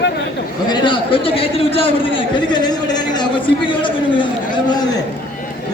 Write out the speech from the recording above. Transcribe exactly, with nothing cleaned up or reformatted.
Okay, ரெடியா? கொஞ்சம் கைத்தறி உற்சாகப்படுத்துங்க. கெடுக்க எழுதி போட்டுக்காதீங்க. அவங்க சிப்பிங்களோட கொஞ்சம் கவலைப்படாது.